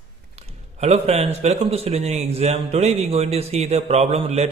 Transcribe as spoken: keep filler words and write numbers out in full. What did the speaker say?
Hello friends, welcome to Civil Engineering Exam. Today we are going to see the problem related.